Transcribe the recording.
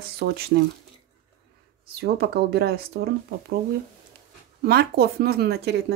Сочным. Все, пока убираю в сторону, попробую. Морковь нужно натереть на